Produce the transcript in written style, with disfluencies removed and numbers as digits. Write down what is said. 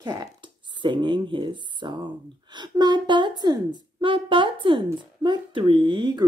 kept singing his song. My buttons, my buttons, my three